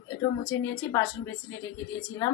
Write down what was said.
এটাও মুছে নিয়েছি, বাসন বেসিনে রেখে দিয়েছিলাম।